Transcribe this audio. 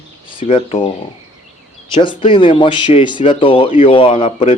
Святого. Частини мощей святого Іоанна.